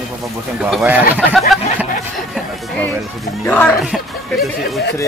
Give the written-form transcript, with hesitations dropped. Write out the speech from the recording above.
Ini Bapak bos yang bawel. Satu bawel sedunia. Itu si Ucri.